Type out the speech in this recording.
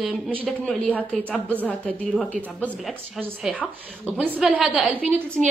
ماشي داك النوع اللي هكا يتعبز هكا ديروا هكا يتعبز، بالعكس شي حاجة صحيحه. وبالنسبة لهذا 2300.